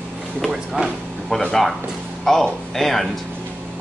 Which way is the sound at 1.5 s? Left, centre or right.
Centre.